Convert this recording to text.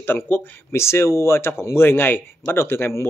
Toàn quốc mình sale trong khoảng 10 ngày, bắt đầu từ ngày 1.